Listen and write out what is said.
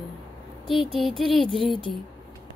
تي تي تري تري تي.